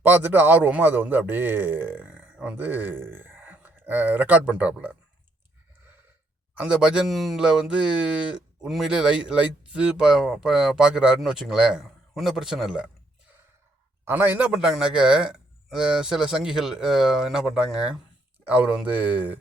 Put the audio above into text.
பார்த்துட்டு ஆர்வமாக அதை வந்து அப்படியே வந்து ரெக்கார்ட் பண்ணுறாப்புல. அந்த பஜனில் வந்து உண்மையிலே லைத்து பார்க்குறாருன்னு வச்சுங்களேன், ஒன்றும் பிரச்சனை இல்லை. ஆனால் என்ன பண்ணுறாங்கனாக்க, சில சங்கிகள் என்ன பண்ணுறாங்க, அவர் வந்து